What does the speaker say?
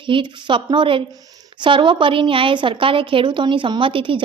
હિત સર્વોપરી ન્યાયે સરકારે ખેડૂતોની સંમતિથી.